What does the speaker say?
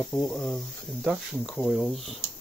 Couple of induction coils.